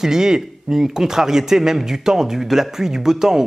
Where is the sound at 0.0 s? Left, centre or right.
Centre.